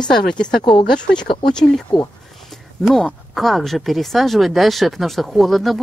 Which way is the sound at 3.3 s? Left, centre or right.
Centre.